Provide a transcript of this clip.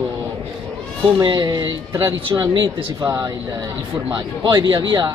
Come tradizionalmente si fa il formaggio. Poi via via